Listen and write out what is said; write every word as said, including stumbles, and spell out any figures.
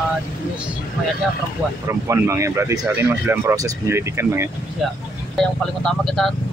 Jenis mayatnya perempuan. Perempuan Bang ya, berarti saat ini masih dalam proses penyelidikan Bang ya? Ya. Yang paling utama kita.